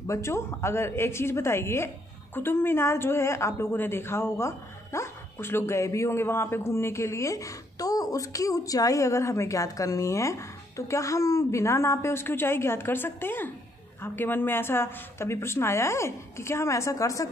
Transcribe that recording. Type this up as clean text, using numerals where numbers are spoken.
बच्चों, अगर एक चीज़ बताइए, कुतुब मीनार जो है आप लोगों ने देखा होगा ना, कुछ लोग गए भी होंगे वहाँ पे घूमने के लिए, तो उसकी ऊंचाई अगर हमें ज्ञात करनी है तो क्या हम बिना नापे उसकी ऊंचाई ज्ञात कर सकते हैं? आपके मन में ऐसा कभी प्रश्न आया है कि क्या हम ऐसा कर सकते?